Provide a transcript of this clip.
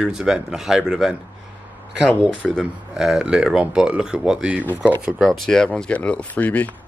Endurance event and a hybrid event. I kind of walk through them later on, but look at what we've got for grabs here. Everyone's getting a little freebie.